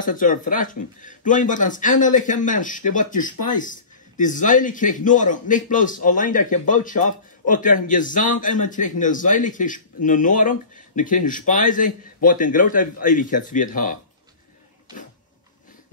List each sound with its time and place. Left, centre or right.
0.0 s a man's voice: left